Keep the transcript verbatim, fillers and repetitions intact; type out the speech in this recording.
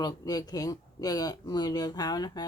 เลียแข็งเลียมือเลียเท้านะคะ